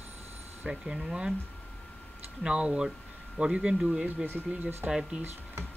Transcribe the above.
Second one. Now what you can do is basically just type these.